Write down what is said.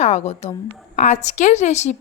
স্বাগতম। আজকের রেসিপি।